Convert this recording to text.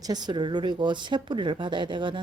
재수를 누리고 새 뿌리를 받아야 되거든.